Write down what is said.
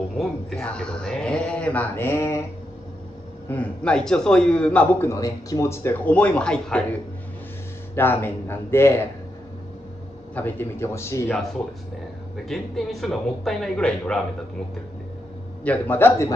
思うんですけどね。まあね。うん。まあ一応そういう、まあ僕のね、気持ちというか思いも入ってるラーメンなんで、食べてみてほしい。いや、そうですね。限定にするのはもったいないぐらいのラーメンだと思ってるんで。いや、まあだってま